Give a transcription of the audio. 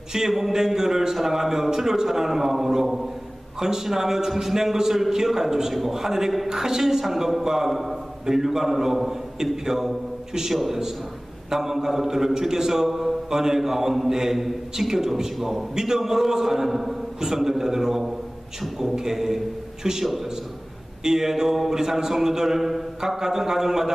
주의 몸된 교회를 사랑하며 주를 사랑하는 마음으로 헌신하며 충성된 것을 기억하여 주시고 하늘의 크신 상급과 면류관으로 입혀 주시옵소서. 남은 가족들을 주께서 은혜 가운데 지켜주시고 믿음으로 사는 후손들 되도록 축복해 주시옵소서. 이외에도 우리 성도들 각 가정 가정마다.